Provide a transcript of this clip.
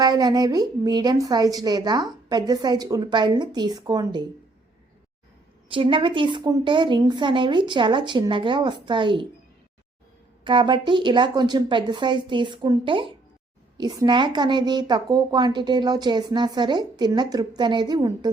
ఉల్లిపాయలు అనేవి medium size లేదా పెద్ద సైజ్ ఉల్లిపాయలని తీసుకోండి. చిన్నవి తీసుకుంటే రింగ్స్ అనేవి చాలా చిన్నగా వస్తాయి. కాబట్టి ఇలా కొంచెం పెద్ద సైజ్ తీసుకుంటే ఈ స్నాక్ అనేది తక్కువ క్వాంటిటీలో చేసినా సరే తిన్న తృప్తి అనేది ఉంటుంది.